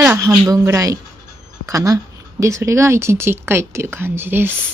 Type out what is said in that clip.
ら半分ぐらいかな。で、それが1日1回っていう感じです。